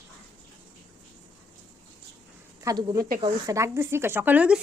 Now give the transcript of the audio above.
খাদু ঘুমের থেকে উঠছে, ডাক দিছি, সকাল হয়ে গেছে।